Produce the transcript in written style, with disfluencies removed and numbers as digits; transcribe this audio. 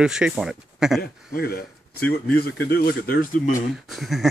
Shape on it. Yeah, look at that. See what music can do? Look at, there's the moon.